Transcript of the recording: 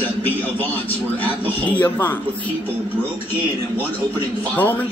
The Avants were at the home. The Avants. Of people broke in and one opening fire. Home.